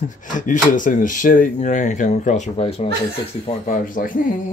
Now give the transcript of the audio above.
You should have seen the shit-eating grin come across her face when I said 60.5. She's like,